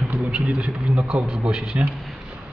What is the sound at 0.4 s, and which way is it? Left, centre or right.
Speech, right.